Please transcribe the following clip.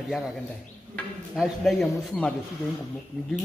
Atiakaki intae. Naa sidai amu isumate sii toi nkumok. Mijiu.